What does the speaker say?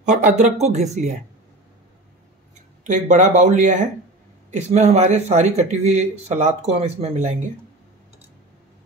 और अदरक को घिस लिया है। तो एक बड़ा बाउल लिया है, इसमें हमारे सारी कटी हुई सलाद को हम इसमें मिलाएंगे।